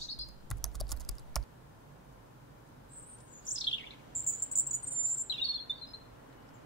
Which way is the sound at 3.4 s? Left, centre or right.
Left.